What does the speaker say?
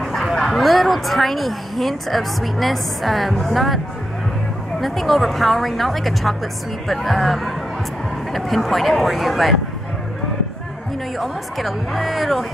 Little tiny hint of sweetness, nothing overpowering, not like a chocolate sweet, but I'm trying to pinpoint it for you, but you know, you almost get a little